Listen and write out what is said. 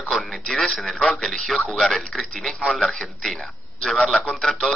Con nitidez en el rol que eligió jugar el cristinismo en la Argentina, llevarla contra todo.